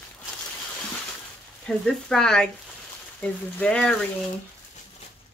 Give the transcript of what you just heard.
Because this bag is very